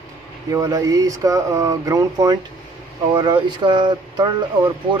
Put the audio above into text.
ये वाला, ये इसका ग्राउंड पॉइंट और इसका थर्ड और फोर्थ।